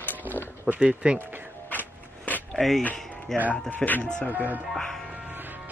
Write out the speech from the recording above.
What do you think? Hey, yeah, the fitment's so good.